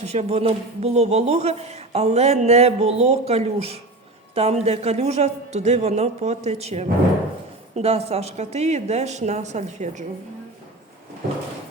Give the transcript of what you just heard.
Щоб воно було вологе, але не було калюж. Там, де калюжа, туди воно потече. Да, Сашка, ти йдеш на сольфеджіо.